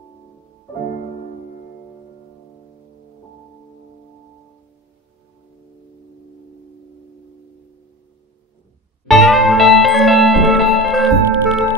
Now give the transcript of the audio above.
(no speech)